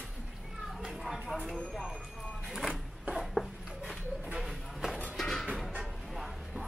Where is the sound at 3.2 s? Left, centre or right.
Centre.